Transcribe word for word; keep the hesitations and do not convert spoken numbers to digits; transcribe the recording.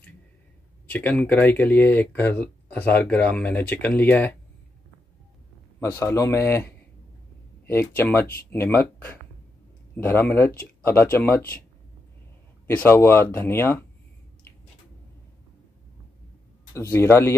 Chicken कढ़ाई के लिए एक हज़ार ग्राम मैंने चिकन लिया है। मसालों में एक चम्मच नमक, धरा मिर्च आधा चम्मच, पिसा हुआ धनिया, ज़ीरा लिया।